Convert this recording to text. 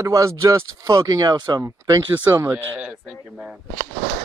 It was just fucking awesome. Thank you so much. Yeah, thank you, man.